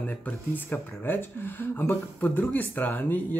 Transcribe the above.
Ne pritiska preveč, ampak po drugi strani je.